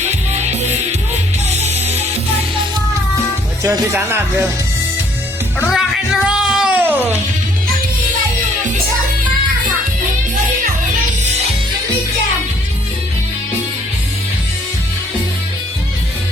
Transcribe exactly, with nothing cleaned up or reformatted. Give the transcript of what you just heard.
มาช่วยพี่สันอ่านเร็ว Rock and roll. มีอะไรอยู่มันเยอะมากอ่ะแล้วที่ไหนไม่ไม่แจ่ม